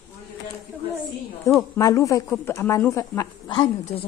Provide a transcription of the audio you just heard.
Ô, Malu vai... A Manu vai... Ai, meu Deus.